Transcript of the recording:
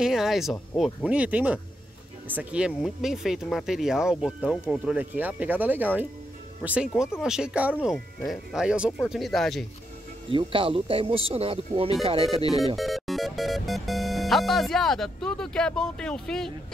Reais, ó. Ô, bonito, hein, mano? Esse aqui é muito bem feito, material, botão, controle aqui. É uma pegada legal, hein? Por 100 conto eu não achei caro, não, né? Aí as oportunidades aí. E o Calu tá emocionado com o homem careca dele ali, ó. Rapaziada, tudo que é bom tem um fim.